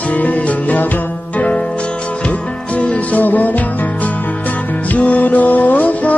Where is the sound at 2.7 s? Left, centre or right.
Left.